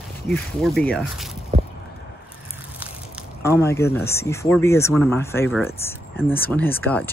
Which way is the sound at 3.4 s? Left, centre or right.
Centre.